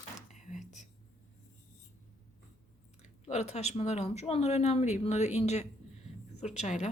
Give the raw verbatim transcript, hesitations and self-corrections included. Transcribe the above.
Evet. Bunlara taşmalar olmuş. Onlar önemli değil. Bunları ince fırçayla.